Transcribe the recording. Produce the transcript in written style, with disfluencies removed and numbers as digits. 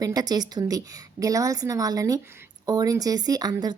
పెంట చేస్తుంది. గెలవాల్సిన వాళ్ళని ఓడించేసి అందరితో.